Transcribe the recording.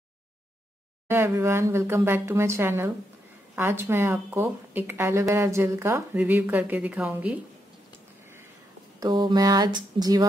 Everyone, welcome back to my channel. आज मैं आपको एक aloe vera gel का रिव्यू करके दिखाऊंगी। तो मैं आज जीवा